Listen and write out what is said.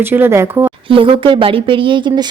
ছিল দেখো, লেখকের বাড়ি পেরিয়েই কিন্তু।